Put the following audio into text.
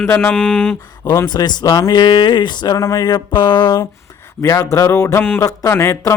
ఓం శ్రీ స్వామియే శరణమయ్యప్ప. వ్యాఘ్రరూఢం రక్తనేత్రం.